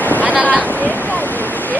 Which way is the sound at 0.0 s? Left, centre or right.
Left.